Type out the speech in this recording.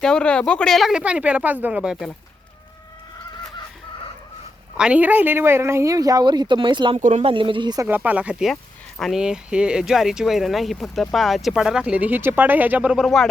त्यावर बोकडे यायला लागले पाणी प्यायला, पाच दोंगा बघा त्याला. आणि ही राहिलेली वैरण आहे, ह्यावर इथं म्हैस लांब करून बांधली, म्हणजे ही सगळा पाला खाती. आणि हे ज्वारीची वैरण आहे, ही फक्त चिपाडा राखलेली. ही चिपाडा ह्याच्याबरोबर वाढ.